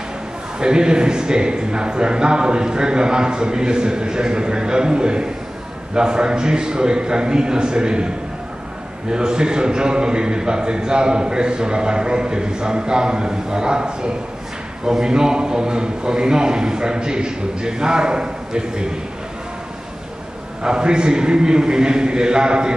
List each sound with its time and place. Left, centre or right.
0.6 s a man's voice: right
9.1 s a man's voice: right
20.6 s a man's voice: right